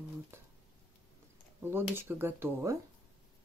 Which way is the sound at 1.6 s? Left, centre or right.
Centre.